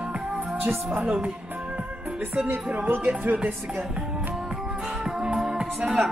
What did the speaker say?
Just follow me. Listen ni, pero we'll get through this together. Isa na lang.